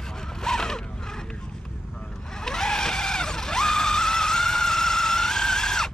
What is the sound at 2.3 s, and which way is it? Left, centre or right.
Vehicle, centre.